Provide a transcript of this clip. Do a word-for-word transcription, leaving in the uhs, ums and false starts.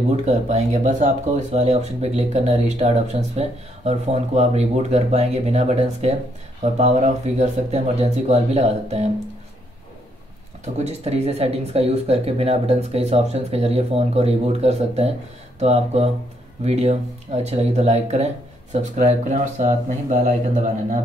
Reboot कर पाएंगे। बस आपको इस वाले ऑप्शन पे क्लिक करना है, रीस्टार्ट ऑप्शंस पे, और फ़ोन को आप रीबूट कर पाएंगे बिना बटन्स के, और पावर ऑफ भी कर सकते हैं, इमरजेंसी कॉल भी लगा सकते हैं। तो कुछ इस तरीके से सेटिंग्स का यूज़ करके बिना बटन्स के इस ऑप्शंस के ज़रिए फ़ोन को रीबूट कर सकते हैं। तो आपको वीडियो अच्छी लगी तो लाइक करें, सब्सक्राइब करें और साथ में ही बेल आइकन दबाना ना।